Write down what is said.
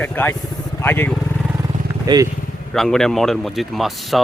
Guys, আগে গো। এই Rangunia model মসজিদ,